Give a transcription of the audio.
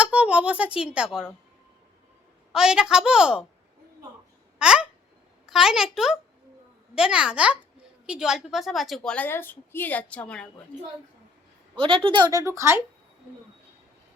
এরকম অবস্থা চিন্তা করো। ও এটা খাবো? হ্যাঁ, খাই না একটু দে না। দেখ কি জল পিপাসা পাচ্ছে, গলা যেন শুকিয়ে যাচ্ছে আমার একবার। ওটা একটু দে, ওটা একটু খাই।